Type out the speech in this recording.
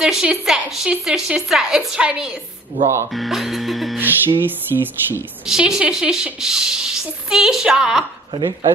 She said, she said, she said, it's Chinese. Wrong. She sees cheese. She, she, she, she, she, Shaw. Honey, I